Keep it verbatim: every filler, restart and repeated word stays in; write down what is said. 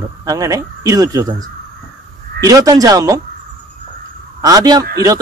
അങ്ങനെ ഇരുന്നൂറ്റി ഇരുപത്തഞ്ച്. ഇരുപത്തഞ്ചാകുമ്പം ആദ്യം ഇരുപത്തി.